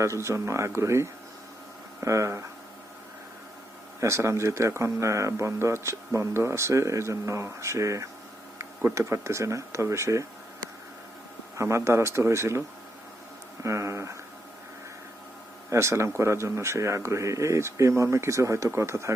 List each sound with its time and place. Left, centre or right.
0.0 s speech: right
4.0 s speech: right
11.5 s speech: right
15.7 s speech: right